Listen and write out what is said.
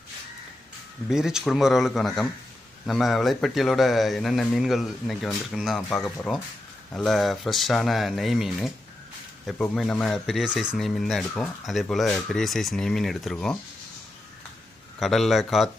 பீரிச் குடும்ப உறவுகளுக்கு வணக்கம். நம்ம விலைப்பட்டியலோட என்னென்ன மீன்கள் இன்றைக்கி வந்திருக்குன்னு தான் பார்க்க போகிறோம். நல்ல ஃப்ரெஷ்ஷான நெய் மீன். எப்போவுமே நம்ம பெரிய சைஸ் நெய் மீன் தான் எடுப்போம். அதே போல் பெரிய சைஸ் நெய் மீன் எடுத்திருக்கோம். கடலில்.